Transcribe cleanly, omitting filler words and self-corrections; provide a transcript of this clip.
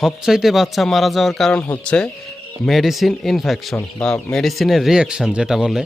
সবচাইতে বাচ্চা মারা যাওয়ার কারণ হচ্ছে মেডিসিন ইনফেকশন বা মেডিসিনের রিয়াকশন যেটা বলে।